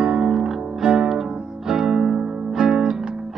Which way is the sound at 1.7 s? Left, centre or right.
Centre.